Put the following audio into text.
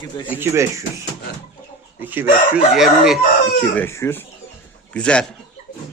2500. 2500 yemli 2500. Güzel.